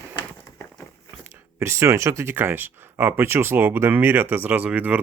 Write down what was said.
Персьонь, що ти тікаєш? А, почув слово, будемо міряти, зразу відвернув.